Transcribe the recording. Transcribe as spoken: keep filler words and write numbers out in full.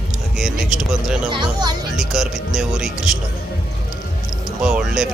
ಹಾಗೆ ನೆಕ್ಸ್ಟ್ ಬಂದರೆ ನಮ್ಮ ಹಳ್ಳಿಕಾರ್ ಬಿತ್ತನೆ ಹೋರಿ ಕೃಷ್ಣ, ತುಂಬ ಒಳ್ಳೆ.